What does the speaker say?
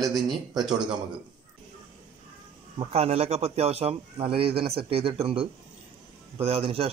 ഇതിഞ്ഞ് വെച്ച് കൊടുക്കാം നമുക്ക്. കനലൊക്കെ ഇപ്പം അത്യാവശ്യം നല്ല രീതിയിൽ തന്നെ സെറ്റ് ചെയ്തിട്ടുണ്ട്. ഇപ്പോൾ അതിനുശേഷം.